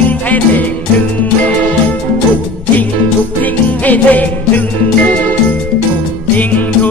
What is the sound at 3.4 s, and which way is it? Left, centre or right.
Music, left.